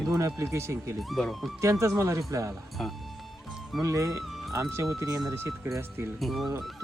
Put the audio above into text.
दोन ॲप्लिकेशन केले. मग त्यांचाच मला रिप्लाय आला. म्हणले आमच्या वतीने येणारे शेतकरी असतील किंवा.